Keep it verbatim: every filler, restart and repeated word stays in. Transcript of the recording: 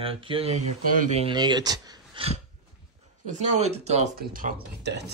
Now, Junior, you're going to be an idiot. There's no way the dolls can talk like that.